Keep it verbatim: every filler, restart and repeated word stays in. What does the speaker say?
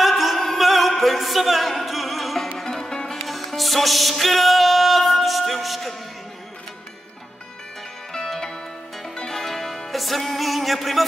Do meu pensamento, sou escravo dos teus carinhos, és a minha prima.